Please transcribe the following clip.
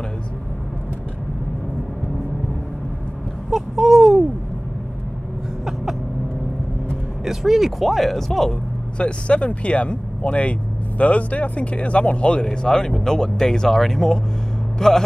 Is. Woohoo! It's really quiet as well. So it's 7 p.m. on a Thursday, I think it is. I'm on holiday, so I don't even know what days are anymore. But